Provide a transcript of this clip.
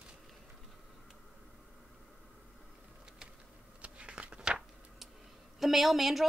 The male mandrill